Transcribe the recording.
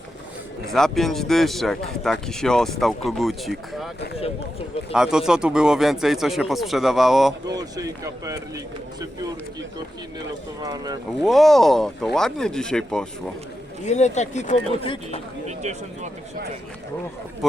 Za 5 dyszek taki się ostał kogucik. A to co tu było więcej, co się posprzedawało? Szyjka, perlik, przepiórki, kochiny lokowane. Ło, to ładnie dzisiaj poszło. Ile taki kogucik? 50 zł się ceni.